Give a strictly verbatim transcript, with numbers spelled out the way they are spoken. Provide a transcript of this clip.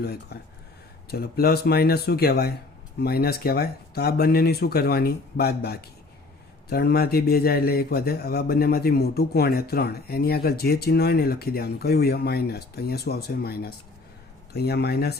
લો એકવાર. ચલો, plus minus શું કહેવાય? માઇનસ કહેવાય. તો આ બંનેની શું કરવાની? બાદ બાકી. ત્રણમાંથી બે જાય એટલે એક વધે. હવે આ બંનેમાંથી મોટું કોણ છે? ત્રણ. એની આગળ જે ચિહ્ન હોય ને એ લખી દેવાનું. કયું છે? માઇનસ. તો અહીંયા શું આવશે? માઇનસ. તો અહીંયા માઇનસ.